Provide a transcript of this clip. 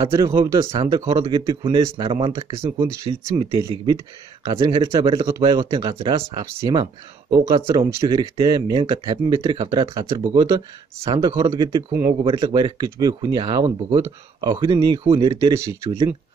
Газрын хувьд Сандаг Хорол гэдэг хүнээс Нармандах гэсэн хүнд шилжсэн мэдээллийг бид газрын харилцаа барилга хот байгуулалтын газраас авсан юм. Уг газар өмчлөх хэрэгтэй 1050 м квадрат газар бөгөөд Сандаг Хорол гэдэг хүн уг барилга барих гэж буй хүний аав нь бөгөөд охин нь ийнхүү нэр дээр шилжүүлэн.